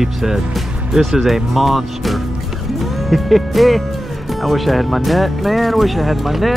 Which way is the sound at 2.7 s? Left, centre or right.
Centre.